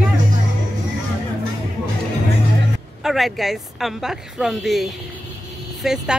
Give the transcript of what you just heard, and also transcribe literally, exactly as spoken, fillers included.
All right guys, I'm back from the Festac.